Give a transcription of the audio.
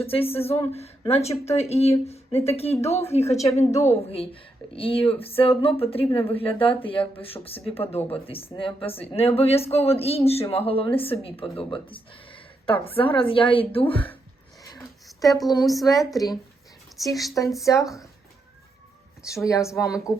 Цей сезон начебто і не такий довгий, хоча він довгий, і все одно потрібно виглядати, якби, щоб собі подобатись. Не обов'язково іншим, а головне собі подобатись. Так, зараз я йду в теплому светрі, в цих штанцях, що я з вами купила.